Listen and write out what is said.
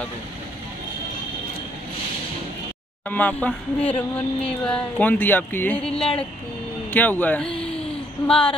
अम्मा आपका? मेरे मुन्नी भाई। कौन थी आपकी ये? मेरी लड़की। क्या हुआ है? मारा।